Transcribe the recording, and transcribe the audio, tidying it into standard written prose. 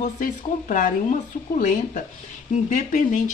Vocês comprarem uma suculenta, independente.